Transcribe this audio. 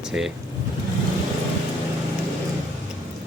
Sí.